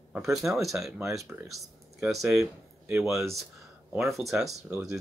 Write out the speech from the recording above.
My personality type, Myers-Briggs. Gotta say, it was a wonderful test. Really did.